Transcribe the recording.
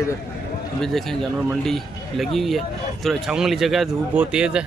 अभी देखें जानवर मंडी लगी हुई है, थोड़ा छाँव वाली जगह है, धूप बहुत तेज़ है।